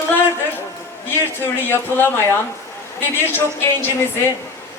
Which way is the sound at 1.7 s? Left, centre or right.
Left.